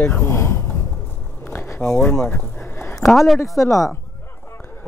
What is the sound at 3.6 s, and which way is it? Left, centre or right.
Speech, left.